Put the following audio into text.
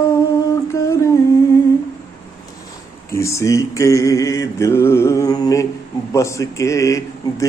करें। किसी के दिल में बस के।